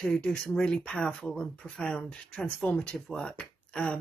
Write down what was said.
To do some really powerful and profound transformative work.